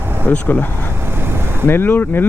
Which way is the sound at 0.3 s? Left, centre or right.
Left.